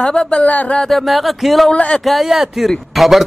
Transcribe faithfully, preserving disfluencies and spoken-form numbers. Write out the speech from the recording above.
Haba ballaaraadee meeqa kiilow la ekaayaa tiri. Habar.